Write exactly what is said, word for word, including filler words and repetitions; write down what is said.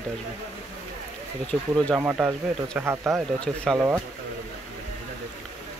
আসবে। এটা হচ্ছে পুরো জামাটা আসবে, এটা হচ্ছে হাতা, এটা হচ্ছে সালোয়ার।